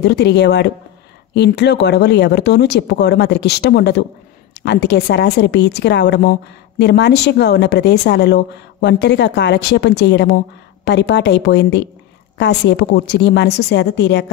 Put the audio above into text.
ఎదురు తిరిగేవాడు. ఇంట్లో గొడవలు ఎవరితోనూ చెప్పుకోవడం అతనికి ఇష్టం ఉండదు. అందుకే సరాసరి బీచ్కి రావడమో, నిర్మానుష్యంగా ఉన్న ప్రదేశాలలో ఒంటరిగా కాలక్షేపం చేయడమో పరిపాటైపోయింది. కాసేపు కూర్చుని మనసు సేద తీరాక.